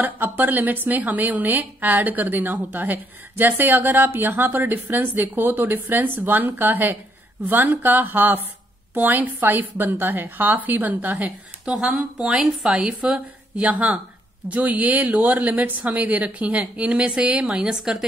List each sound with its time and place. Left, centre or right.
0.0 s a woman's voice: right; by 18.0 s centre